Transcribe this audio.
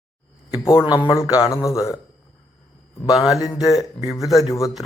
ഇപ്പോൾ നമ്മൾ കാണുന്നത് ബാലിന്റെ വിവിധ രൂപത്തിൽ.